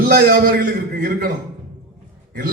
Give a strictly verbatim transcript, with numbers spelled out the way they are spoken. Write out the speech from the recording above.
எல்லா வியாபாரிகளுக்கும் இருக்கணும்.